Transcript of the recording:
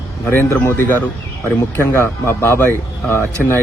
నరేంద్ర మోదీ గారు, మరి ముఖ్యంగా మా బాబాయ్ అచ్చెన్నాయుడు.